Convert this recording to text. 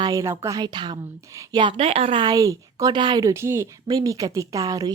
เราก็ให้ทำอยากได้อะไรก็ได้โดยที่ไม่มีกติกาหรือ